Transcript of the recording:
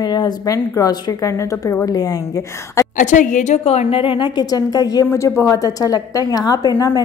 मेरे husband grocery करने, तो फिर वो ले आएंगे। अच्छा, ये जो कॉर्नर है ना किचन का, ये मुझे बहुत अच्छा लगता है। यहाँ पे ना।